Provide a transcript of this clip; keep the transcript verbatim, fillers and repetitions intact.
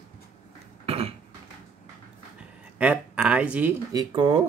S I G equal.